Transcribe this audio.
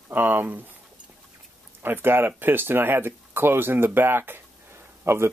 I've got a piston. I had to close in the back of the